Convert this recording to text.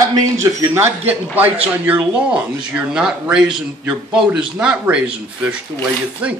That means if you're not getting bites on your longs, you're not raising, your boat is not raising fish the way you think.